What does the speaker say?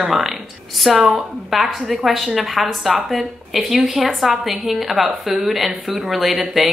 Mind. So back to the question of how to stop it. If you can't stop thinking about food and food related things,